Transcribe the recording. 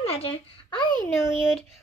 Matter. I know you'd.